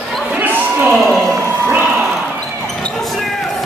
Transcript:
Crystal Fry.